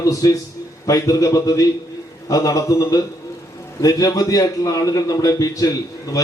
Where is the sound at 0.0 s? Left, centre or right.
Left.